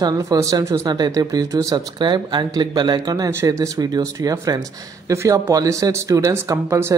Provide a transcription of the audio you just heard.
Channel first time చూసినట్టయితే please do subscribe and click bell icon and share this videos to your friends. If you are POLYCET students, compulsory.